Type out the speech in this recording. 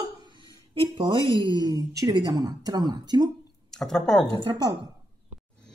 E poi ci rivediamo tra un attimo. A tra poco. A tra poco.